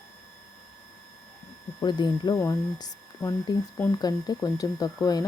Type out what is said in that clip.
ఇప్పుడు దీంట్లో 1 tea spoon కంటే కొంచెం తక్కువైన.